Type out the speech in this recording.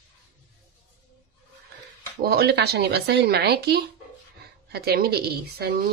وهقولك عشان يبقى سهل معاكي هتعملي إيه. ثانية.